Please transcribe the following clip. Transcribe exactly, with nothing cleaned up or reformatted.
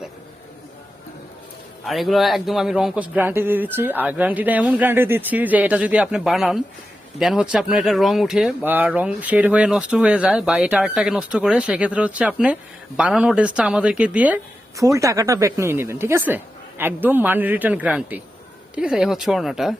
আর এগুলো একদম আমি রংকশ গ্যারান্টি দিয়ে দিচ্ছি। আর গ্যারান্টিটা এমন গ্যারান্টি দিচ্ছি যে এটা যদি আপনি বানান, দেন হচ্ছে আপনার এটা রং উঠে বা রং শেড হয়ে নষ্ট হয়ে যায় বা এটা আরেকটাকে নষ্ট করে, সেক্ষেত্রে হচ্ছে আপনি বানানো ড্রেসটা আমাদেরকে দিয়ে ফুল টাকাটা ব্যাক নিয়ে নেবেন, ঠিক আছে? একদম মানি রিটার্ন গ্যারান্টি, ঠিক আছে? এ হচ্ছে ওড়নাটা।